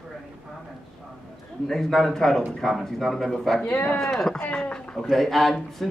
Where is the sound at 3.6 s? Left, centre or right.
Left.